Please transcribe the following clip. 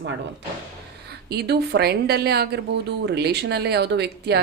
ಮಾಡುವಂಥದ್ದು. ಇದು ಫ್ರೆಂಡಲ್ಲೇ ಆಗಿರ್ಬೋದು, ರಿಲೇಷನಲ್ಲೇ ಯಾವುದೋ ವ್ಯಕ್ತಿ.